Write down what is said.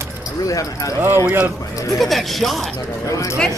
I really haven't had. Oh, we got to look at that shot. That